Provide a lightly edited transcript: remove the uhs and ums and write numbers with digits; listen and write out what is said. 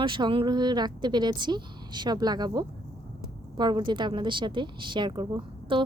সংগ্রহে রাখতে পেরেছি সব লাগাবো, পরবর্তীতে আপনাদের সাথে শেয়ার করব। তো।